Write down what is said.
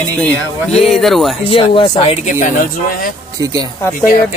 ये इधर हुआ है, ये हुआ साइड के पैनल्स हुए हैं, ठीक है। आपका ये।